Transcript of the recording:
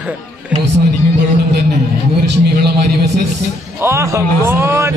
അവസാനിക്കുമ്പോൾ ഉടൻ തന്നെ യുവരശ്മി വെള്ളമാരി വേഴ്സസ്.